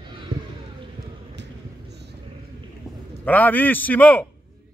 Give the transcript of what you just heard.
Bravissimo!